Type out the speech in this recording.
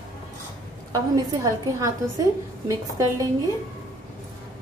अब हम इसे हल्के हाथों से मिक्स कर लेंगे।